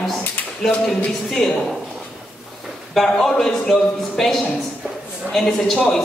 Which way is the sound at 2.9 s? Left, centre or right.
Centre.